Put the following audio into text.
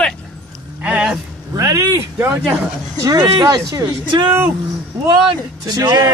F. Ready? Don't. Cheers, guys, cheers. 2, 1. Cheers.